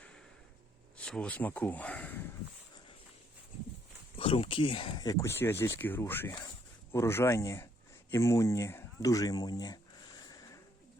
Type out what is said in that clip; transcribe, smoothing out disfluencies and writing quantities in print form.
Свого смаку. Хрумкі, як усі азійські груші, урожайні, імунні, дуже імунні.